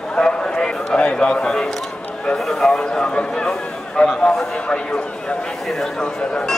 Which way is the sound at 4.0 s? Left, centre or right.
Centre.